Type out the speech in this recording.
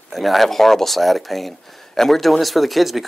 I mean, I have horrible sciatic pain. And we're doing this for the kids because.